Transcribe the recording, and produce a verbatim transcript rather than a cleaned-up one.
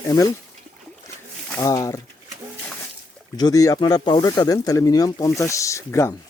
ML. আর যদি আপনারা পাউডারটা দেন তাহলে মিনিমাম পঞ্চাশ গ্রাম।